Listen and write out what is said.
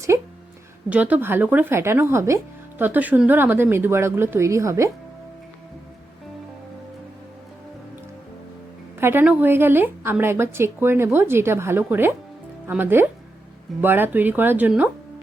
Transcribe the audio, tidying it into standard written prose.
যত ভালো করে ফেটানো হবে তত সুন্দর আমাদের মেদু বড়াগুলো তৈরি হবে। ফেটানো হয়ে গেলে আমরা একবার চেক করে নেব যে এটা ভালো করে আমাদের বড়া তৈরি করার জন্য।